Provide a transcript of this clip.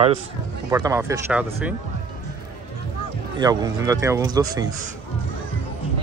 Vários com porta-mala fechado assim. E alguns ainda tem alguns docinhos.